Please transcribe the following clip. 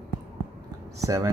7.